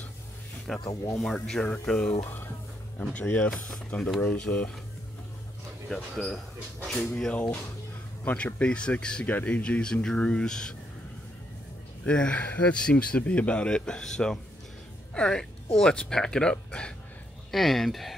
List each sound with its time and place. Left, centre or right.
0.7 s speech: centre
2.2 s speech: left
3.0 s speech: left
3.6 s speech: centre
4.3 s speech: left
6.9 s speech: centre
7.3 s speech: left
12.0 s speech: centre
17.5 s speech: centre